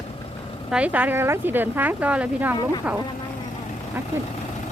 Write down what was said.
สายอีสานกำลังสิเดินทางต่อเลยพี่น้องลงเขา มาขึ้น